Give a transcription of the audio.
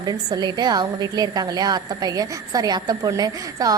அப்படின்னு சொல்லிட்டு அவங்க வீட்லேயே இருக்காங்க இல்லையா, அத்தை பையன், சாரி அத்தை பொண்ணு. ஸோ